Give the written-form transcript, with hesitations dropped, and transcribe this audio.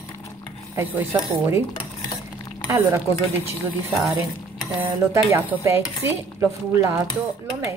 ai suoi sapori. Allora cosa ho deciso di fare? L'ho tagliato a pezzi, l'ho frullato, l'ho messo.